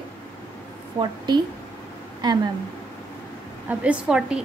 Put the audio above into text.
40 mm। अब इस 40